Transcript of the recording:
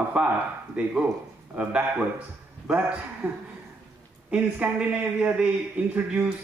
How far they go backwards. But in Scandinavia, they introduced